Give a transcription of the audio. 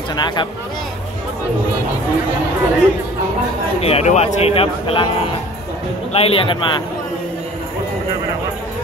ชนะครับ เดี๋ยวดูอัดฉีดครับกำลัง ไล่เรียงกันมา